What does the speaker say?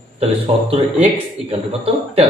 তাহলে 17 x equal to কত? 13।